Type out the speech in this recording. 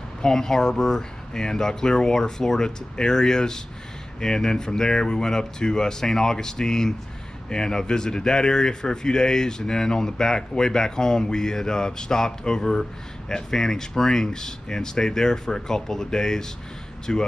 Palm Harbor and Clearwater, Florida areas. And then from there we went up to St. Augustine and visited that area for a few days. And then on the way back home, we had stopped over at Fanning Springs and stayed there for a couple of days to